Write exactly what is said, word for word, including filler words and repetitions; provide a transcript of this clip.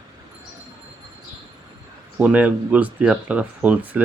পৌনে এক গজ দিয়ে আপনারা ফুল।